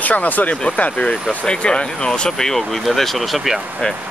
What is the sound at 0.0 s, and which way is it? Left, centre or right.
Speech, left.